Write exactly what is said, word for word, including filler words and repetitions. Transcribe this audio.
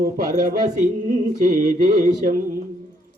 పరవశించే దేశం.